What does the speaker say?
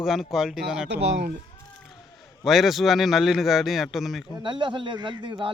కానీ క్వాలిటీ కానీ ఎట్లా బాగుంది. వైరస్ కానీ నల్లిని కానీ ఎట్టుంది మీకు? నల్లి అసలు లేదు, నల్లి.